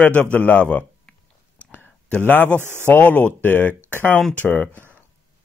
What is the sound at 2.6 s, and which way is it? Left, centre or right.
Speech, right.